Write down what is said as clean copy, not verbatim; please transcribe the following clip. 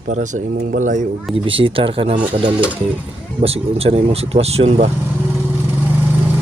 Para sa imong balay ug gibisita ka namo kadali kay basig unsa na imong sitwasyon ba.